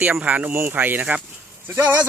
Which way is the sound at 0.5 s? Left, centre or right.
Right.